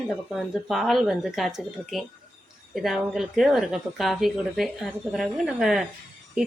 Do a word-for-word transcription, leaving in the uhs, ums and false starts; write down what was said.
இந்த பக்கம் வந்து பால் வந்து காய்ச்சிக்கிட்டு இருக்கேன். இது அவங்களுக்கு ஒரு கப்பு காஃபி கொடுப்பேன். அதுக்கு பிறகு நம்ம.